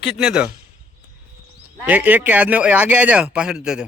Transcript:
खींचने दो। एक एक के हाथ में आगे आ जाओ, પાછળ દો.